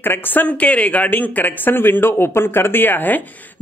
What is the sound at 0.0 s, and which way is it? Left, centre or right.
Speech, left.